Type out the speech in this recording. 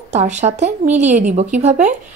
তার সাথে মিলিয়ে দিব। কিভাবে?